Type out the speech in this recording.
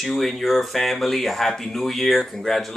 You and your family a happy new year. Congratulations.